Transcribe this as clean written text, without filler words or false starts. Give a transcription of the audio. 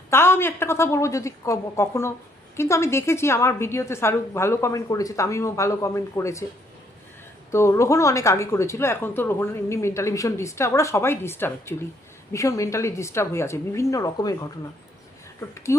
তাও আমি একটা কথা বলবো, যদি কখনো, কিন্তু আমি দেখেছি আমার ভিডিওতে শাহরুখ ভালো কমেন্ট করেছে, তামিমও ভালো কমেন্ট করেছে, তো রোহনও অনেক আগে করেছিল। এখন তো রোহন এমনি মেন্টালি ভীষণ ডিস্টার্ব, ওরা সবাই ডিস্টার্ব অ্যাকচুয়ালি, ভীষণ মেন্টালি ডিস্টার্ব হয়ে আছে বিভিন্ন রকমের ঘটনা। তো।